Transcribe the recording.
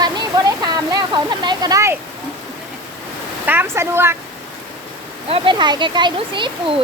นี่บ่ได้ถามแล้วเขาทางไหนก็ได้ ตามสะดวก เออไปถ่ายไกลๆดูสิปู่